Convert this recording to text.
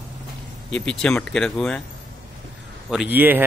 ये पीछे मटके रखे हुए हैं। और ये है।